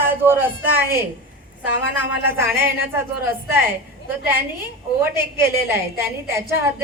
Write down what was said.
जो रस्ता आहे, सामान आम्हाला जाण्या येण्याचा जो रस्ता आहे, तो त्यांनी ओव्हरटेक केलेला आहे. त्यांनी त्याच्या हद्दीत.